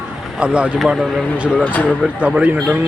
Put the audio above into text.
அதை அஜபாட நடனம், சில பேர் தபடை நடனம்.